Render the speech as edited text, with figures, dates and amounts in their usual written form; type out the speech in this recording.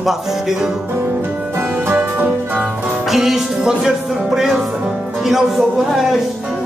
Passos teus. Quis-te fazer surpresa e não soubeste.